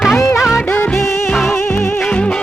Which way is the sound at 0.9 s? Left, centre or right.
Left.